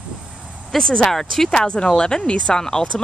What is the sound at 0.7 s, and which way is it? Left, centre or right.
Speech, centre.